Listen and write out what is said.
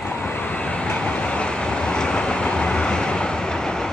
(no speech)